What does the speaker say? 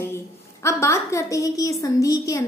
अब बात करते हैं कि ये संधि के